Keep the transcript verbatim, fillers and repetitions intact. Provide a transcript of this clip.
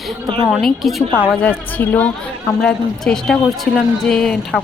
তারপর অনেক কিছু পাওয়া যাচ্ছিল। আমরা চেষ্টা করছিলাম যে ঠাকুর।